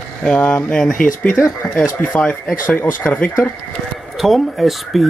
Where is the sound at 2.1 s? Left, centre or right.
Left.